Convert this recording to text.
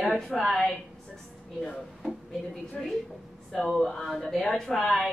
Bear tribe, made the victory. So the bear tribe.